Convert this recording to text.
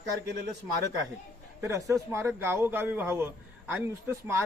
साकार केलेलं स्मारक आहे. तर असं स्मारक गावोगावी व्हावं आणि नुसतं स्मारक.